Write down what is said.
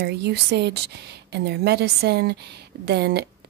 Their usage and their medicine, then.